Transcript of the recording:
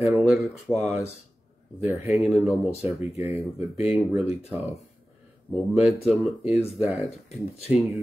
Analytics-wise, they're hanging in almost every game. They're being really tough. Momentum is that continued.